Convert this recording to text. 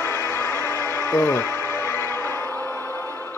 Oh.